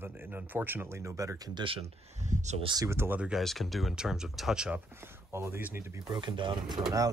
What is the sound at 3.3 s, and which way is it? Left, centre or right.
Speech, centre.